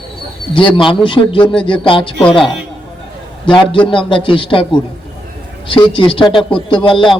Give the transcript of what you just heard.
যে মানুষের জন্য যে কাজ করা, যার জন্য আমরা চেষ্টা করি, সেই চেষ্টাটা করতে পারলে।